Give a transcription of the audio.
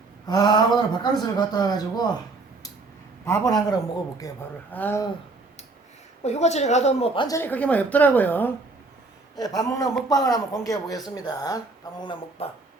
아, 오늘은 바캉스를 갔다 와가지고 밥을 한 그릇 먹어볼게요. 밥을. 아우, 뭐 휴가철에 가도 뭐 반찬이 그렇게 많이 없더라고요. 예, 밥 먹는 먹방을 한번 공개해 보겠습니다. 밥 먹는 먹방.